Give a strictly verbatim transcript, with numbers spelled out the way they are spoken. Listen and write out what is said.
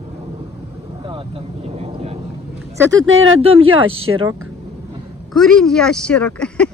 Так, там бігають ящерки. Це тут, мабуть, дом ящерок. Курінь ящерок.